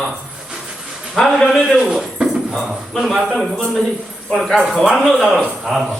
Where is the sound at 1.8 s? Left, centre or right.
Centre.